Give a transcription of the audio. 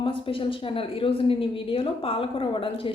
Special channel. ఈరోజు నేను ఈ వీడియోలో పాలకూర వడలు.